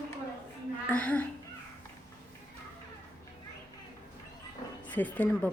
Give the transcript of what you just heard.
Aha. Seslenin.